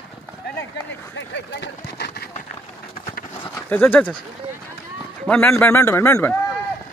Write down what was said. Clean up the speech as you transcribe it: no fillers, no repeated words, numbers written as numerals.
Man man man man man man.